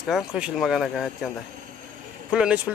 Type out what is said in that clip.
Qo'shilmagan ekan aytganda. Puli nechi pul?